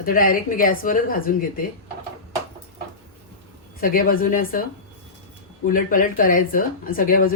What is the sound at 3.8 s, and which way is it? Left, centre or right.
Speech, left.